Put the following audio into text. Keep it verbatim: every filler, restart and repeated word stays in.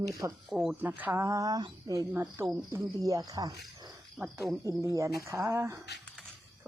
มีผักกูดนะคะมีมะตูมอินเดียค่ะ มะตูมอินเดียนะคะ